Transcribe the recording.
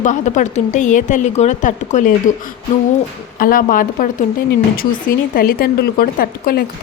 బాధపడుతుంటే ఏ తల్లి కూడా తట్టుకోలేదు. నువ్వు అలా బాధపడుతుంటే నిన్ను చూసి నీ తల్లిదండ్రులు కూడా తట్టుకోలేకపో.